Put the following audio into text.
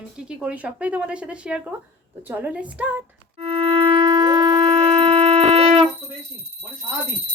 কী কী করি সবটাই তোমাদের সাথে শেয়ার করবো। তো চলো let's start. গণেশাদি।